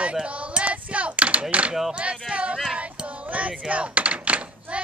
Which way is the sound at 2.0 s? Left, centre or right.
Right.